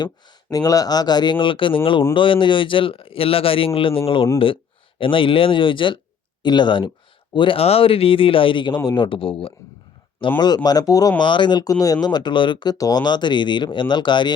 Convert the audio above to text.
നിങ്ങൾ ആ കാര്യങ്ങൾക്ക് നിങ്ങളുണ്ടോ എന്ന് ചോദിച്ചാൽ എല്ലാ കാര്യങ്ങളിലും നിങ്ങളുണ്ട്. എന്നാൽ ഇല്ലേന്ന് ചോദിച്ചാൽ ഇല്ല താനും. ആ ഒരു രീതിയിലായിരിക്കണം മുന്നോട്ട് പോകുവാൻ. നമ്മൾ മനഃപൂർവ്വം മാറി നിൽക്കുന്നു എന്ന് മറ്റുള്ളവർക്ക് തോന്നാത്ത രീതിയിലും എന്നാൽ കാര്യം.